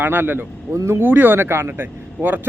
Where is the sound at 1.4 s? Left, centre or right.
Right.